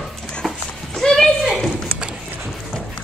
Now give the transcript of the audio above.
To the basement!